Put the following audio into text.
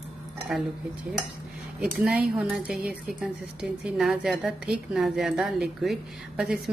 आलू के चिप्स। इतना ही होना चाहिए इसकी कंसिस्टेंसी, ना ज़्यादा थिक ना ज़्यादा लिक्विड। बस इसमें।